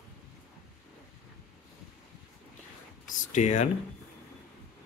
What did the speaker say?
Stair.